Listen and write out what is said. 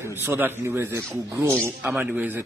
so that niweze kugrow ama niweze.